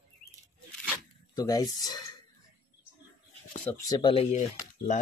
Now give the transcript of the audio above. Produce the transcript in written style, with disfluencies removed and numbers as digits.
तो गाइस सबसे पहले ये लाल।